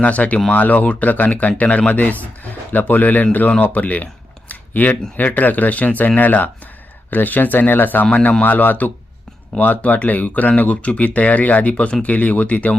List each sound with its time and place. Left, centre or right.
0.0 s speech: left